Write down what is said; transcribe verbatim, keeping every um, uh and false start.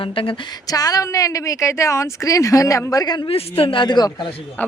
అంటాం కదా. చాలా ఉన్నాయండి. మీకైతే on screen number కనిపిస్తుంది, అదిగో. కలర్స్ ఇదిగో.